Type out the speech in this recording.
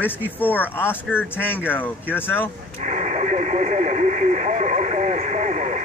Whiskey 4, Oscar Tango, QSL? Okay, QSL, Whiskey 4, Oscar Tango.